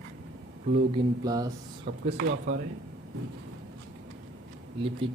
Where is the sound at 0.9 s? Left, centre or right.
Centre.